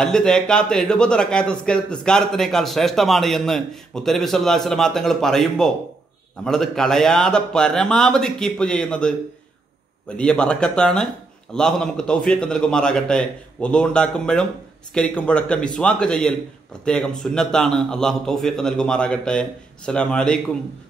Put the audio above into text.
പല്ല് തേക്കാത്ത 70 റക്അത്ത് നിസ്കാരത്തിനേക്കാൾ ശ്രേഷ്ഠമാണ് എന്ന് മുത്തുനബി സല്ലല്ലാഹു അലൈഹി വസല്ലം തങ്ങൾ പറയുമ്പോൾ നമ്മളത് കളയാതെ പരമാവധി കീപ്പ് ചെയ്യുന്നത് വലിയ ബറക്കത്താണ്. അള്ളാഹു നമുക്ക് തൗഫീഖ് നൽകുമാറാകട്ടെ. വുളു ഉണ്ടാക്കുമ്പോഴും നിസ്കരിക്കുമ്പോഴൊക്കെ മിസ്വാക്ക് ചെയ്യൽ പ്രത്യേകം സുന്നത്താണ്. അള്ളാഹു തൗഫീഖ് നൽകുമാറാകട്ടെ. അസ്സലാമു അലൈക്കും.